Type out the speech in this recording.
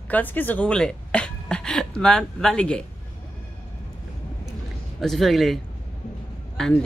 Ganske så rolig, men veldig gøy. Og selvfølgelig endelig.